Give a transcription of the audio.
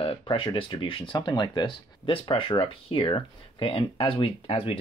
pressure distribution, something like this. This pressure up here, okay, and as we